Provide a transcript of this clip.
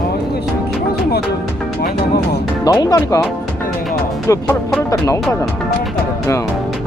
아, 이거 씨 키로수가 좀 많이 나가봐. 나온다니까. 근데 내가 저 8월달에 나온다잖아. 8월달에. 어.